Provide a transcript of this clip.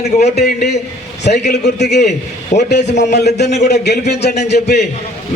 ఓటేయండి, సైకిల్ గుర్తుకి ఓటేసి మమ్మల్ని ఇద్దరిని కూడా గెలిపించండి అని చెప్పి.